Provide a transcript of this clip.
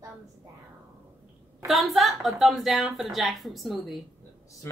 Thumbs down. Thumbs up or thumbs down for the jackfruit smoothie?